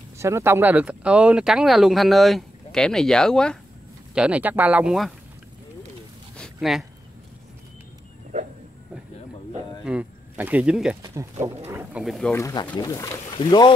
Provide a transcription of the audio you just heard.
Sao nó tông ra được? Ôi nó cắn ra luôn Thanh ơi. Kẽm này dở quá. Trời này chắc ba lông quá. Nè. Ừ, đằng kia dính kìa. Con Bingo nó làm dữ rồi. Bingo.